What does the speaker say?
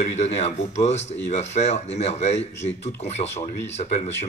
Lui donner un beau poste et il va faire des merveilles. J'ai toute confiance en lui. Il s'appelle Monsieur.